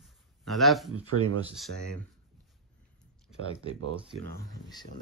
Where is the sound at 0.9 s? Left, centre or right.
Right.